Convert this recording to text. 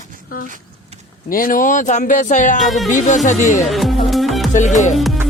నేను చంపేస్తా, నాకు బీపీ వస్తుంది అసలుకి.